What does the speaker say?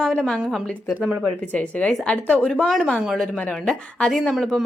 മാവിലെ മാങ്ങ കംപ്ലീറ്റ് തീർത്ത് നമ്മൾ പഴുപ്പിച്ച് കഴിച്ചു ഗൈസ്. അടുത്ത ഒരുപാട് മാങ്ങ ഉള്ളൊരു മരമുണ്ട്. അതിൽ നമ്മളിപ്പോൾ